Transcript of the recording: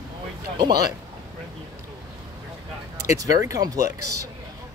Oh my. It's very complex.